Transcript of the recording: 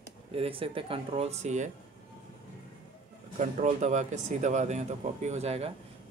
ये देख सकते हैं कंट्रोल C है, कंट्रोल दबा के C दबा देंगे तो कॉपी हो जाएगा।